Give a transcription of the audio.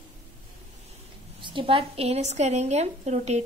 उसके बाद एनस करेंगे हम रोटेट।